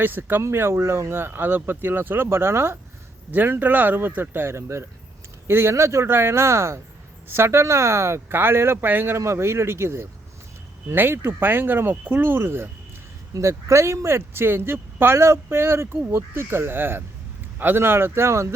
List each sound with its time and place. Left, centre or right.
0.0 s speech: right
13.3 s speech: right